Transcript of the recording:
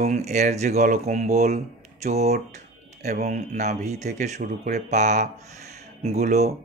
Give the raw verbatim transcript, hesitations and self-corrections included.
এবং এর যে গলকম্বল, চোট এবং নাভি থেকে শুরু করে পা গুলো।